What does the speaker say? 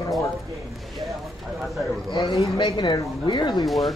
It work. And he's making it weirdly work.